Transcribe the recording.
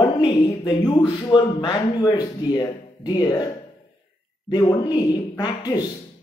Only the usual maneuvers, dear, dear, they only practice.